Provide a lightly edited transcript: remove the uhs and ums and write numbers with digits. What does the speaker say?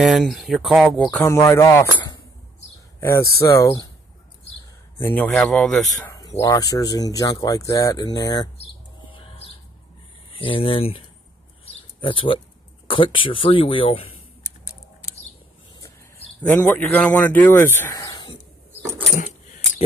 And your cog will come right off as so. Then you'll have all this washers and junk like that in there. And then that's what clicks your freewheel. Then what you're going to want to do is get